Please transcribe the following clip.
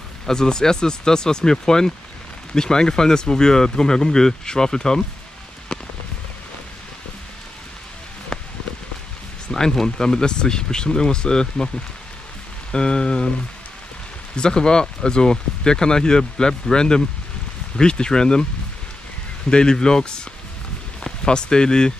Also das erste ist das, was mir vorhin nicht mehr eingefallen ist, wo wir drum herum geschwafelt haben. Das ist ein Einhorn, damit lässt sich bestimmt irgendwas machen. Die Sache war, also der Kanal hier bleibt random, richtig random. Daily Vlogs, fast daily.